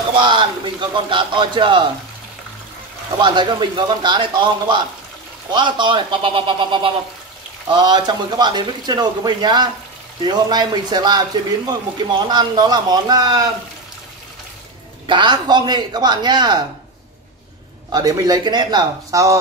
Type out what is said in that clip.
Các bạn, mình có con cá to chưa? Các bạn thấy mình có con cá này to không các bạn? Quá là to này. Chào mừng các bạn đến với cái channel của mình nhá. Thì hôm nay mình sẽ làm chế biến một cái món ăn, đó là món cá kho nghệ các bạn nhá. Để mình lấy cái nét nào. Sao?